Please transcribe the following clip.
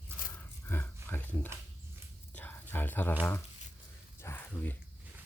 예, 가겠습니다. 자, 잘 살아라. 자, 여기.